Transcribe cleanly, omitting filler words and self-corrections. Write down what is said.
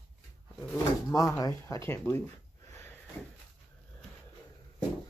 Oh my, I can't believe.